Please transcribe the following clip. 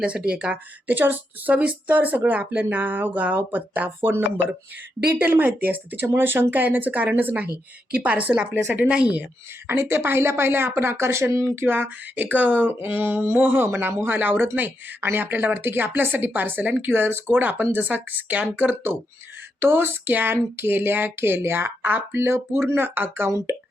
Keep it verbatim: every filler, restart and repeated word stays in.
आपल्यासाठी आहे का? त्याच्यावर सविस्तर सगळं आपलं नाव, गाव, पत्ता, phone number, detail माहिती असते. त्याच्यामुळं शंका येण्याचं कारणच नाही की पार्सल आपल्यासाठी नाही आहे. आणि ते पाहिल्या पाहिल्या आपण आकर्षण किंवा एक मोह म्हणा, मोहाला आवरत नाही आणि आपल्याला वाटते की आपल्यासाठी पार्सल. आणि Q R code आपण जसा स्कॅन करतो, तो स्कॅन केल्या केल्या आपलं पूर्ण अकाउंट.